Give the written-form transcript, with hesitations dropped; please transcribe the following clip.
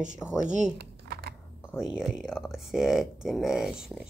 خدي. يا ست مشمش.